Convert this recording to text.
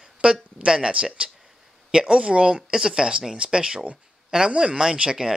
But then that's it. Yet overall, it's a fascinating special, and I wouldn't mind checking out.